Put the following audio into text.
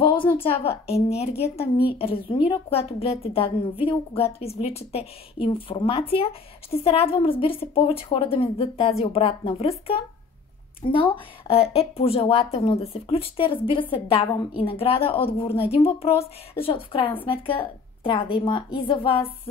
Означава енергията ми резонира, когато гледате дадено видео, когато извличате информация. Ще се радвам, разбира се, повече хора да ми дадат тази обратна връзка, но е пожелателно да се включите. Разбира се, давам и награда, отговор на един въпрос, защото в крайна сметка трябва да има и за вас.